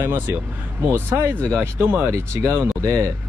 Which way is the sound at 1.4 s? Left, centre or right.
Right.